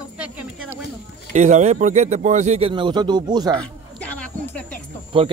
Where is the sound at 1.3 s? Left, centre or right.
Right.